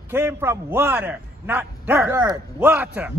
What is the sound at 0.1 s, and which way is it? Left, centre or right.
A man's voice, centre.